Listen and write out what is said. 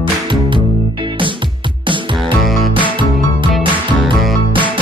(no speech)